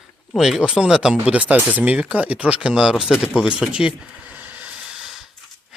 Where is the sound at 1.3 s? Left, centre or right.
Right.